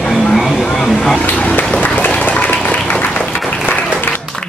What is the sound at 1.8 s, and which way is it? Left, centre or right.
Applause, left.